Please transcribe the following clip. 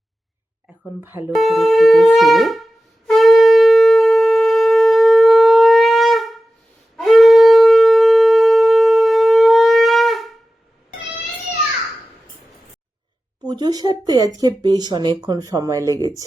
এখন ভালো করে পুজো সেরে পুজো সারতে আজকে বেশ অনেকক্ষণ সময় লেগেছে।